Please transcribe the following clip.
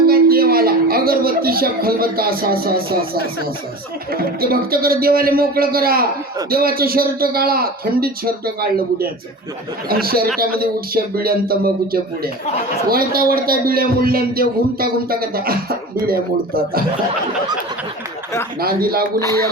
देवाला अगरबत्ती शब खलबत्ता असा असा असा असा असा असा असा. ते भक्त करत देवाले मोकळं करा. देवाचं शर्ट काढा. थंडीत शर्ट काढलं बुड्याचं आणि शर्टामध्ये उठशा बिड्या आणि तंबाखूच्या पुड्या. वळता वळता बिड्या मुडल्या आणि देव घुमता घुमता करता बिड्या मोडतात. नांदी लागू नये.